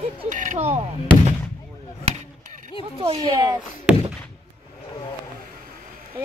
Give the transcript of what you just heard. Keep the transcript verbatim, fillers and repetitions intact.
Co? Co to jest?